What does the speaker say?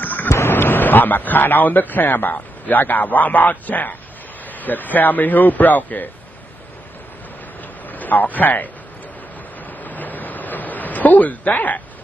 I'ma cut on the camera. Y'all got one more chance to tell me who broke it. Okay. Who is that?